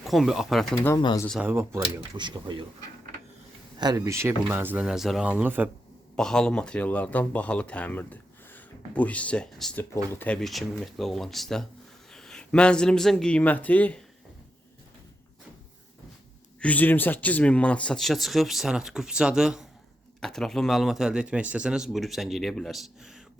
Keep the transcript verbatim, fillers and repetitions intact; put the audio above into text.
Kombi aparatından mənzil sahibi bax bura gəlib, bu şkafa gəlib. Hər bir şey bu mənzilə nəzərə alınıb və bahalı materiallardan bahalı təmirdir. Bu hissə istipollu, təbii kimi ümumiyyətlə olan hissə. Mənzilimizin qiyməti yüz iyirmi səkkiz min manat satışa çıxıb, sənəd kupçadır. Ətraflı məlumat əldə etmək istəsəniz, buyurub zəng eləyə bilərsiniz.